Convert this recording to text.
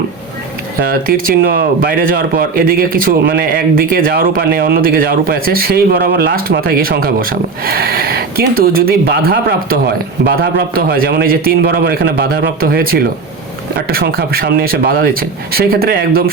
তীর চিহ্ন বাইরে যাওয়ার পর এদিকে কিছু মানে একদিকে যাওয়ার উপায় নেই, অন্যদিকে যাওয়ার উপায় আছে, সেই বরাবর লাস্ট মাথায় গিয়ে সংখ্যা বসাবো। কিন্তু যদি বাধাপ্রাপ্ত হয়, যেমন এই যে 3 বরাবর এখানে বাধাপ্রাপ্ত হয়েছিল, একটা সংখ্যা সামনে এসে বাধা দিচ্ছে, সেই ক্ষেত্রে একদম।